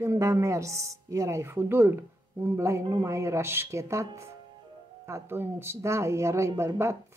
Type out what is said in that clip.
Când a mers, erai fudul, umblai numai rașchetat. Atunci, da, erai bărbat.